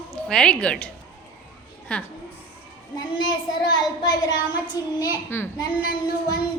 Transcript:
Very good. ಹಾಂ. ನನ್ನ ಹೆಸರು ಅಲ್ಪ ವಿರಾಮ ಚಿಹ್ನೆ. ನನ್ನನ್ನು ಒಂದು.